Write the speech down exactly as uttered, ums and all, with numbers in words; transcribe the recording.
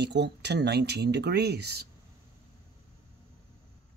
Equal to nineteen degrees.